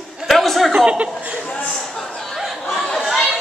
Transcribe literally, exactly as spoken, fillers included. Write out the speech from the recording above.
That was her call.